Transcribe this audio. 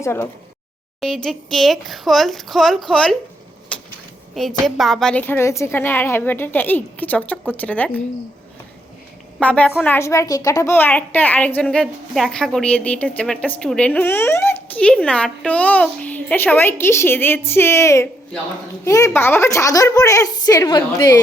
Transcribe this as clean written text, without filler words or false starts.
চলো, এই যে কেক, খোল খোল খোল। এই যে বাবা লেখা রয়েছে এখানে, আর হ্যাপি বার্থডে। এই কি চকচক করছে রে দেখ। বাবা এখন আসবে আর কেক কাটাবো। আর একটা আরেকজনকে দেখা করিয়ে দিই, এটা হচ্ছে আমার একটা স্টুডেন্ট। কি নাটক, এটা সবাই কি সেজেছে। এ বাবা চাদর পরে এসছে এর মধ্যে।